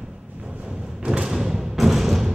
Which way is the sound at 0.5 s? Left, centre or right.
Centre.